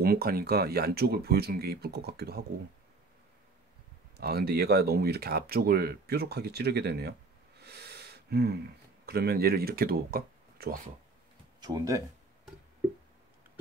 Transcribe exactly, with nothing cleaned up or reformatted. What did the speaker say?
오목하니까 이 안쪽을 보여주는 게 이쁠 것 같기도 하고. 아, 근데 얘가 너무 이렇게 앞쪽을 뾰족하게 찌르게 되네요. 음, 그러면 얘를 이렇게 놓을까? 좋았어. 좋은데?